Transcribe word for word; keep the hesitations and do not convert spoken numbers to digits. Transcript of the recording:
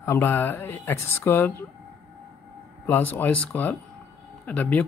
আমরা X square plus Y square এটা বিয়োগ।